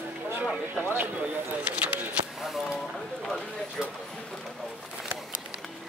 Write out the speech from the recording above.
これはめっちゃ笑いには言わない。違うか。